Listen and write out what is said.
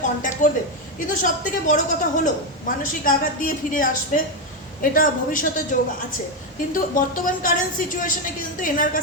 Contact করবে। কিন্তু সব থেকে বড় কথা হলো মানসিক আঘাত দিয়ে ফিরে আসবে, এটা ভবিষ্যতে যোগ আছে। কিন্তু বর্তমান কারেন্ট সিচুয়েশনে কিন্তু এনার কাছ।